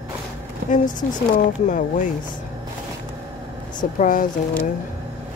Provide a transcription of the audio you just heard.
And it's too small for my waist, surprisingly.